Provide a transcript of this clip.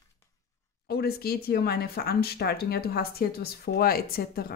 Oder es geht hier um eine Veranstaltung, ja, du hast hier etwas vor, etc.